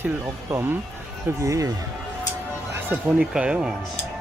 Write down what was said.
옥돔 여기 와서 보니까요.